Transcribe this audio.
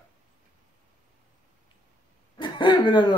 Mi nuh know.